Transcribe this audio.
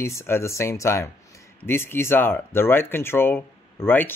At the same time. These keys are the right control, right